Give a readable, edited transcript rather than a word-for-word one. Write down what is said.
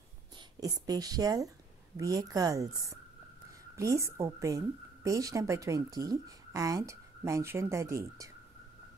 Special vehicles. Please open page number 20 and mention the date.